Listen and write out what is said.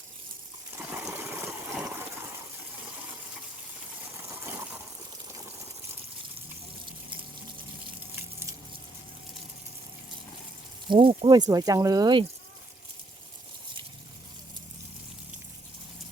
โอ้ กล้วยสวยจังเลย